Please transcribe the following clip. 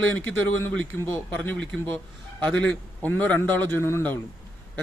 എനിക്ക് തരുമെന്ന് വിളിക്കുമ്പോൾ, പറഞ്ഞ് വിളിക്കുമ്പോൾ അതിൽ ഒന്നോ രണ്ടാളോ ജെന്യൂൻ ഉണ്ടാവുള്ളൂ.